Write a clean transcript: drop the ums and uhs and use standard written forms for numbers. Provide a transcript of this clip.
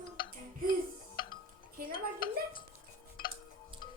Kına bak.